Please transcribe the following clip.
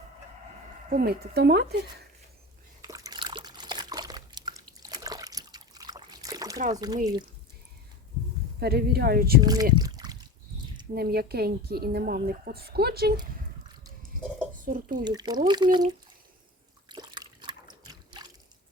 Помити томати. Зразу мию, перевіряю, чи вони не м'якенькі і нема в них пошкоджень. Сортую по розміру.